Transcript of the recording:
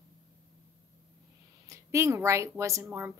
Being right wasn't more